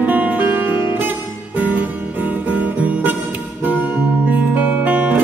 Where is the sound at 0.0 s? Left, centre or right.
Right.